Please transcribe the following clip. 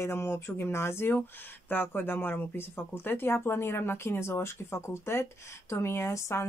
Idem u opću gimnaziju, tako da moram upisati fakultet. Ja planiram na kineziološki fakultet, to mi je san.